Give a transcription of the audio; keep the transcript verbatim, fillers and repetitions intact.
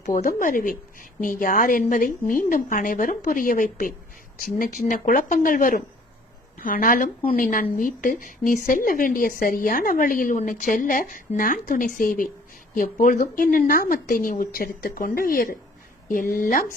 எப்போதும் வருவேன். நீ யார் என்பதை மீண்டும் அனைவரும் புரிய வைப்பேன். சின்ன சின்ன குழப்பங்கள் வரும். ஆனாலும் உன்னை நான் மீட்டு நீ செல்ல வேண்டிய சரியான வழியில் உன்னை செல்ல நான் துணை செய்வேன். எப்பொழுதும் என் நாமத்தை நீ உச்சரித்துக் கொண்டு ஏறு. எல்லாம்.